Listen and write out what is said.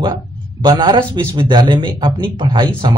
बनारस विश्वविद्यालय में अपनी पढ़ाई समाप्त।